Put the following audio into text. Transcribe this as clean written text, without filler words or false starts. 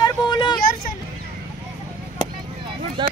यार बॉल।